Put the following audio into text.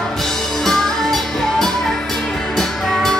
I can't see.